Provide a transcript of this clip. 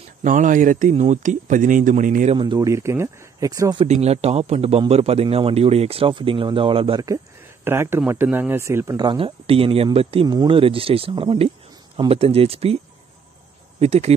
4115 மணி நேரம் வந்து ஓடி இருக்குங்க. எக்ஸ்ட்ரா ஃபிட்டிங்கில் top and bumper பார்த்தீங்கன்னா வண்டியோட எக்ஸ்ட்ரா ஃபிட்டிங்கில் வந்து அவைலபிளாக இருக்குது. டிராக்டர் மட்டும்தாங்க சேல் பண்ணுறாங்க. TN 83 registration ஆன வண்டி, 55 HP with.